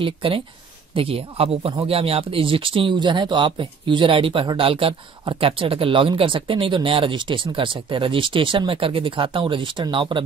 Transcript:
Click करें। देखिए आप ओपन हो गया। अब यहाँ पर एग्जिस्टिंग यूजर है तो आप user ID password डालकर और कैप्चा डालकर लॉगिन कर सकते हैं, नहीं तो नया रजिस्ट्रेशन कर सकते हैं। रजिस्ट्रेशन मैं करके दिखाता हूँ। रजिस्टर now पर।